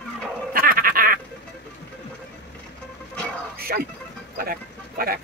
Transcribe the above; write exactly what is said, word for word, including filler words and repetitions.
Shite! Fly back. Fly back.